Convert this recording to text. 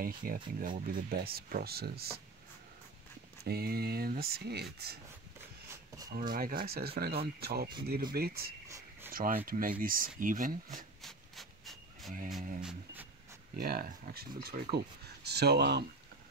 Here, I think that will be the best process. And that's it. All right, guys, I'm just gonna go on top a little bit, trying to make this even. And yeah, actually looks very cool. So